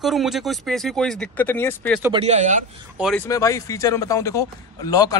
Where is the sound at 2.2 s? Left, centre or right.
Right.